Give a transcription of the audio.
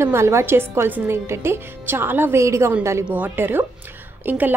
మనం అలవాటు చేసుకోవాల్సింది ఏంటంటే చాలా వేడిగా ఉండాలి వాటర్. ఇంకా.